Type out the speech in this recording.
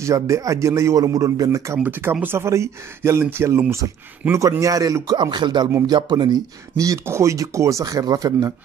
Jardin àjjana yi, wala mu doon benn kàmb ci kàmb safara yi. Yàlla nañ ci Yàlla musal. Mu ni kon ñaareelu ko am xel daal moom jàpp na ni it ku koy jikkoo sa xel rafet na.